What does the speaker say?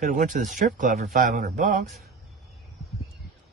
Could have went to the strip club for $500.